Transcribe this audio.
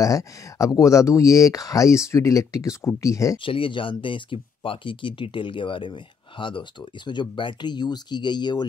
है। आपको बता दूं ये एक high speed electric scooty है। चलिए जानते हैं इसकी बाकी की डिटेल के बारे में। हाँ दोस्तों, इसमें जो बैटरी यूज़ की गई है वो